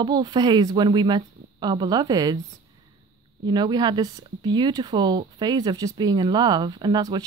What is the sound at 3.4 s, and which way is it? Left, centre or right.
Speech, centre.